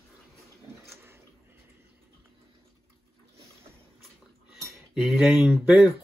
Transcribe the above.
Et il a une belle